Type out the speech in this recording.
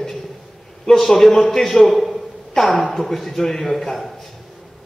Lo so, abbiamo atteso tanto questi giorni di vacanza.